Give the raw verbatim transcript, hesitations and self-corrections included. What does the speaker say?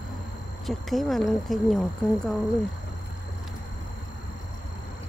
Chắc khi mà lần khi nhỏ con câu luôn.